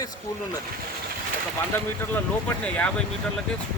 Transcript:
School ఉన్నది. ఒక 100 మీటర్ల లోపలనే 50 మీటర్లకే స్కూల్.